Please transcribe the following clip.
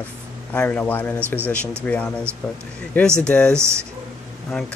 I don't even know why I'm in this position, to be honest, but here's the disc.